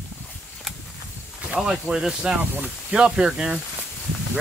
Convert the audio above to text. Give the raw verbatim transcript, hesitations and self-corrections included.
I like the way this sounds when it, get up here, Garen.